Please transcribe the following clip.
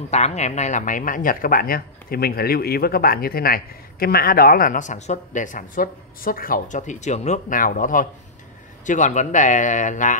8 ngày hôm nay là máy mã Nhật các bạn nhé. Thì mình phải lưu ý với các bạn như thế này, cái mã đó là nó sản xuất để sản xuất xuất khẩu cho thị trường nước nào đó thôi, chứ còn vấn đề là.